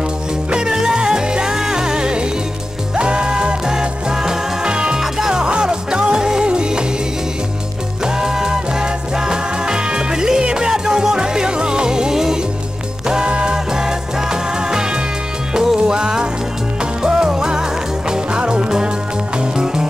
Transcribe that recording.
Maybe last time. The last time. I got a heart of stone. The last time. But believe me, I don't want to be alone. The last time. Oh, I don't know.